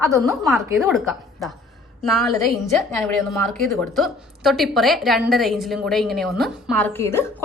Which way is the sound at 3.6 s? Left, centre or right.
Centre.